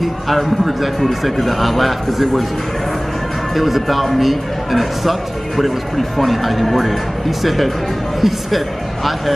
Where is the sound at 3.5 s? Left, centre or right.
Centre.